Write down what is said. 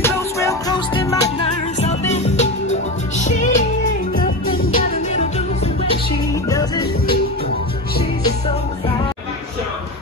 Close, real close, they might learn something. She ain't nothing but a little doozy when she does it. She's so fine.